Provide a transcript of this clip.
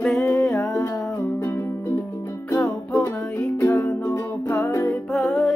Me au, Kaupona i ka noho paipai.